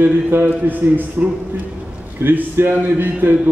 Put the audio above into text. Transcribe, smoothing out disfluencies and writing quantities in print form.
Veritatis instructi, Christianae vitae.